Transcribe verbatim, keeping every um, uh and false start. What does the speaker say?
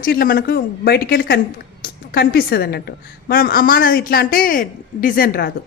ఇట్లా మనకు బయటికి వెళ్ళి కన్ కనిపిస్తుంది అన్నట్టు. మనం అమాన ఇట్లా అంటే డిజైన్ రాదు.